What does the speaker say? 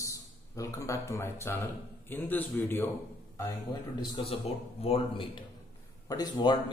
Welcome back to my channel. In this video, I am going to discuss about voltmeter. What is voltmeter?